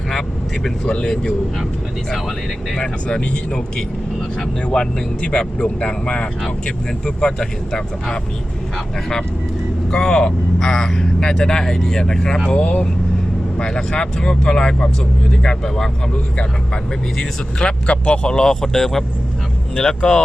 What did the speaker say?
ครับที่เป็นสวนเลนอยู่ ครับอันนี้เสาอะไรแดงๆครับ นั่นสถานีฮิโนกิ เอาละครับ ในวันหนึ่งที่แบบโด่งดังมาก ครับ เราเก็บเงินปุ๊บก็จะเห็นตามสภาพนี้ ครับ นะครับ ก็น่าจะได้ไอเดียนะครับ ครับ ผมไปแล้วครับทั้งโลกทลายความสุขอยู่ที่การปล่อยวางความรู้คือการแบ่งปันไม่มีที่ที่สุดครับกับพอขอรอคนเดิมครับ ครับ แล้วก็